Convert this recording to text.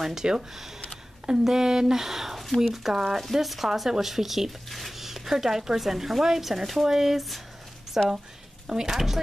Into. And then we've got this closet, which we keep her diapers and her wipes and her toys. So, and we actually